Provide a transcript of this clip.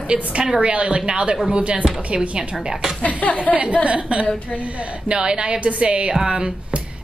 It's kind of a reality, like now that we're moved in, it's like, okay, we can't turn back. No turning back. No, and I have to say,